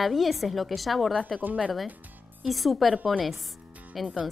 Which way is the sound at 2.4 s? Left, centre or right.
Centre.